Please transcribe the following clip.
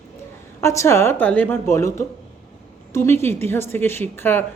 আচ্ছা, তাহলে এবার বলো তো, তুমি কি ইতিহাস থেকে শিক্ষা